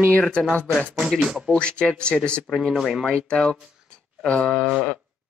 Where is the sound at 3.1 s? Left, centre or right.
Centre.